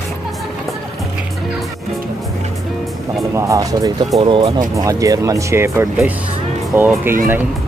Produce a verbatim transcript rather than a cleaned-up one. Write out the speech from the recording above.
Laki ng mga aso rito, puro ano, mga German Shepherd guys. O K nine.